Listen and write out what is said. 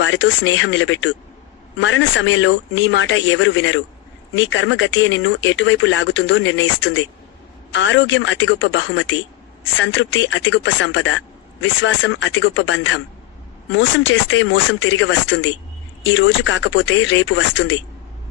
వారితో స్నేహం నిలబెట్టు. మరణ సమయంలో నీ మాట ఎవరు వినరు. నీ కర్మగతియే నిన్ను ఎటువైపు లాగుతుందో నిర్ణయిస్తుంది. ఆరోగ్యం అతిగొప్ప బహుమతి, సంతృప్తి అతిగొప్ప సంపద, విశ్వాసం అతిగొప్ప బంధం. మోసం చేస్తే మోసం తిరిగి వస్తుంది. ఈ రోజు కాకపోతే రేపు వస్తుంది.